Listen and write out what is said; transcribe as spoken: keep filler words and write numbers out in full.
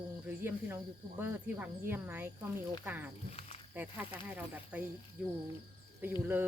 งหรือเยี่ยมพี่น้องยูทูบเบอร์ที่วังเยี่ยมไหมก็มีโอกาส แต่ถ้าจะให้เราแบบไปอยู่ไปอยู่เลย